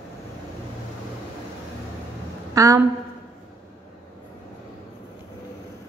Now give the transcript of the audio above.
આમ.